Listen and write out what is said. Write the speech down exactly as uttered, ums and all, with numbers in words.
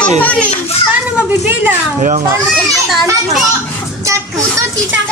Paano mabibilang? Kaya nga. Paano pag natalo ka? Chat po to, tita.